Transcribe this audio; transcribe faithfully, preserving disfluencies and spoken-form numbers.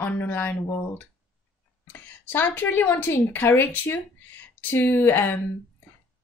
online world. So I truly want to encourage you to um,